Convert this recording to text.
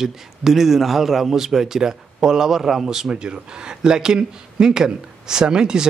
Duniduna hal Ramos baa jira oo laba Ramos ma jiro, laakiin ninkan saameyntiisa.